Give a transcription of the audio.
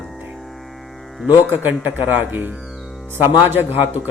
ಲೋಕಕಂಟಕರಾಗಿ, ಸಮಾಜಘಾತುಕ.